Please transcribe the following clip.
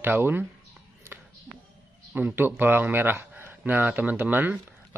Daun untuk bawang merah. Nah teman-teman,